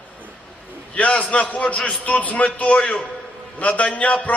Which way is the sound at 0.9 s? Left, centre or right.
Left.